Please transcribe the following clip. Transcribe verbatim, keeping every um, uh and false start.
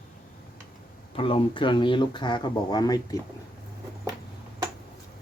พัดลมเครื่องนี้ลูกค้าก็บอกว่าไม่ติด